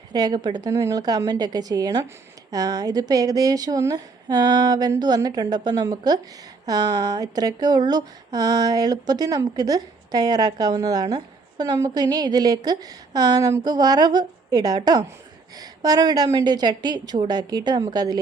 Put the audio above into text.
രേഖപ്പെടുത്തണം, നിങ്ങൾ കമൻറ്റൊക്കെ ചെയ്യണം. ഇതിപ്പോൾ ഏകദേശം ഒന്ന് വെന്ത് വന്നിട്ടുണ്ട്. അപ്പോൾ നമുക്ക് ഇത്രയൊക്കെ ഉള്ളൂ. എളുപ്പത്തിൽ നമുക്കിത് തയ്യാറാക്കാവുന്നതാണ്. അപ്പോൾ നമുക്കിനി ഇതിലേക്ക് നമുക്ക് വറവ് ഇടാം കേട്ടോ. വറവിടാൻ വേണ്ടി ചട്ടി ചൂടാക്കിയിട്ട് നമുക്കതിലേക്ക്.